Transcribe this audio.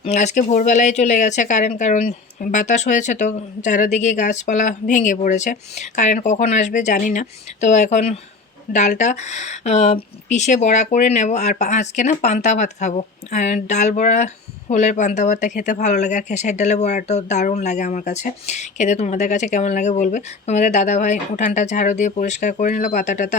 আজকে ভোরবেলায় চলে গেছে কারেন্ট, কারণ বাতাস হয়েছে তো চারিদিকে গাছপালা ভেঙে পড়েছে। কারেন্ট কখন আসবে জানি না। তো এখন ডালটা পিষে বড়া করে নেব। আর আজকে না পান্তা ভাত খাবো। আর ডাল বড়া হলে পান্তা ভাতটা খেতে ভালো লাগে, আর খেসারির ডালে বড়াটা দারুণ লাগে আমার কাছে খেতে। তোমাদের কাছে কেমন লাগে বলবে। তোমাদের দাদাভাই উঠানটা ঝাড়ু দিয়ে পরিষ্কার করে নিল, পাতা টাতা।